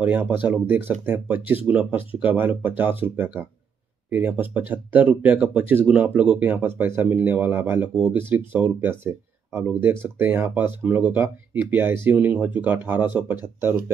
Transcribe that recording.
और यहाँ पास आप लोग देख सकते हैं 25 गुना फंस चुका है भाई लोग 50 रुपया का। फिर यहाँ पास 75 रुपया का 25 गुना आप लोगों को यहाँ पास पैसा मिलने वाला है भाई लोग, वो भी सिर्फ 100 रुपया से। आप लोग देख सकते हैं यहाँ पास हम लोगों का EPIC winning हो चुका 1875 रुपया।